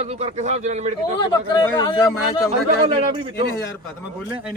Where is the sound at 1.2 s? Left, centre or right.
Centre.